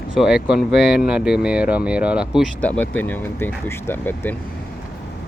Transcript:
So aircon vent ada merah-merah lah. Push start button, yang penting push start button.